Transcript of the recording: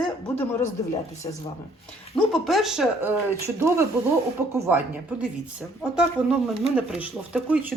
Будемо роздивлятися з вами. Ну, по-перше, чудове було упакування. Подивіться, отак воно в мене прийшло в такій.